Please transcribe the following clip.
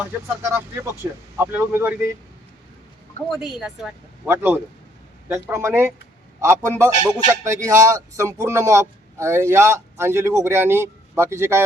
भाजप सरकार राष्ट्रीय पक्ष आपल्याला उमेदवारी देईल? हो, देईल असं वाटतं. वाटलं होतं. त्याचप्रमाणे आपण बघू शकता की हा संपूर्ण मॉब या अंजली घोगरे आणि बाकीचे काय.